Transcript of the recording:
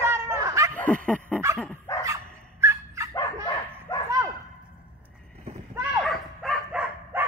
Got it off. Go. Go.